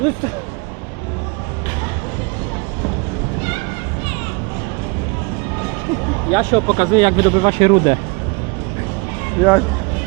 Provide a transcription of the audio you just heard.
Jasio pokazuje, jak wydobywa się rudę. Jak?